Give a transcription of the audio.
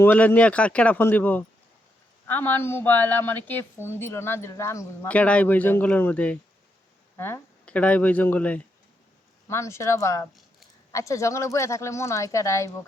মোবাইলের নিয়ে কেডা ফোন দিব? আমার মোবাইল, আমার কে ফোন দিল না দিল আমি বুঝবো। কেডা আইব এই জঙ্গলের মধ্যে? হ্যাঁ, কেডা আইব এই জঙ্গলে? মানুষের অভাব। আচ্ছা, জঙ্গলে বয়ে থাকলে মনে হয় কেডা আইবো।